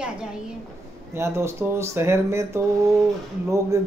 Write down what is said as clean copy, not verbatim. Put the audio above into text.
आ जाइए। यहाँ दोस्तों शहर में तो लोग।